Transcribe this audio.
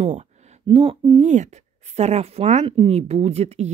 Но нет, сарафан не будет.